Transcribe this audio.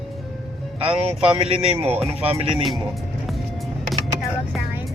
Ang family name mo, anong family name mo? Tawag sa akin.